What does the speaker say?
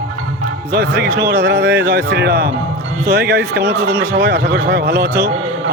জয় শ্রীকৃষ্ণ, রাধে রাধে, জয় শ্রীরাম। তো hey guys, কেমন আছো তোমরা সবাই? আশা করি সবাই ভালো আছো।